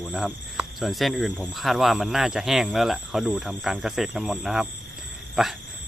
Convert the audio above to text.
นะครับ ส่วนเส้นอื่นผมคาดว่ามันน่าจะแห้งแล้วแหละเขาดูทำการเกษตรกันหมดนะครับ ไป